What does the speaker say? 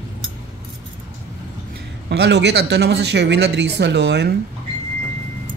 Mga kalugit, adto na mo sa Sherwin Ladrido Salon.